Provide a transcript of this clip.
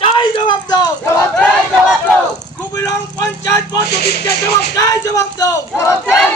চাই, জবাব দাও। খুপিলং পঞ্চায়েত বন্ধ দিচ্ছে, জবাব চাই, জবাব দাও।